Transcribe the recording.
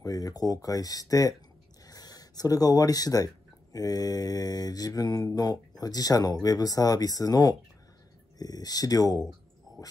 公開して、それが終わり次第、自分の自社のウェブサービスの資料を